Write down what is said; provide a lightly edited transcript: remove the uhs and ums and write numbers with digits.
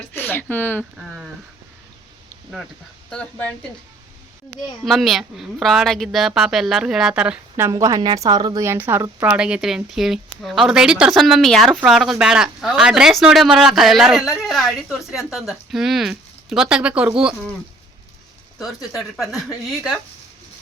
ಹ್ಮ್. ನೋಡ್ರಿಪ್ಪ, ತಗೋ ಬಾಯ್ ತಿನ್ರಿ. Mummy, fraud ಆಗಿದ್ದ ಪಾಪ ಎಲ್ಲಾರು ಹೇಳತ್ತಾರ, ನಮಗೂ 12,000ದ 8,000ದ ಫ್ರಾಡ್ ಆಗೈತ್ರಿ ಅಂತ ಹೇಳಿ. ಅವ್ರದ್ದು ಐಡಿ ತರ್ಸೋನ್ ಮಮ್ಮಿ, ಯಾರು ಫ್ರಾಡ್ ಆಗೋದು ಬೇಡ. ಆ ಡ್ರೆಸ್ ನೋಡೇ ಮರಳಕ್ಕ ಎಲ್ಲಾರು. ಎಲ್ಲಾರು ಹೇಳ ಐಡಿ ತೋರ್ಸ್ರಿ ಅಂತಂದ. ಗೊತ್ತಾಗ್ಬೇಕು ಅವ್ರಿಗೂ. ತೋರ್ಸ್ತೀವಿ ತಡ್ರಿಪ್ಪ ಈಗ.